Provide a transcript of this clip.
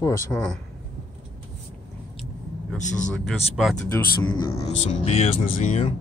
Course, huh? This is a good spot to do some business in.